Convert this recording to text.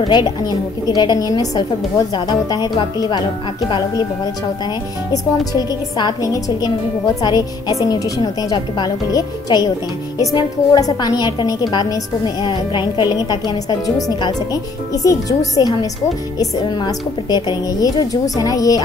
Red onion हो, क्योंकि red onion में सल्फर बहुत ज़्यादा होता है, तो आपके बालों के लिए बहुत अच्छा होता है। इसको हम छिलके के साथ लेंगे। छिलके में भी बहुत सारे ऐसे न्यूट्रिशन होते हैं जो आपके बालों के लिए चाहिए होते हैं। इसमें हम थोड़ा सा पानी ऐड करने के बाद में इसको ग्राइंड कर लेंगे ताकि हम इसका जूस निकाल सकें। इसी जूस से हम इस मास्क को प्रिपेयर करेंगे। ये जो जूस है ना, ये